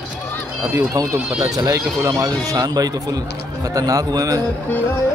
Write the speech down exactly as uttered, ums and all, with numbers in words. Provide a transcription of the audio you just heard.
अभी उठाऊँ तो पता चला है कि फुल हमारे ज़ीशान भाई तो फुल ख़तरनाक हुए हैं।